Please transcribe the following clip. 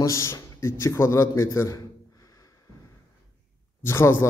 62 kvadrat metr. Jihozlar.